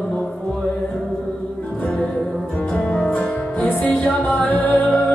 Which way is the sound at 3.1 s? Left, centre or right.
Left.